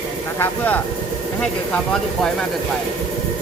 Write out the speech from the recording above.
นะครับ เพื่อไม่ให้เกิดความร้อนที่คอยล์มากเกินไป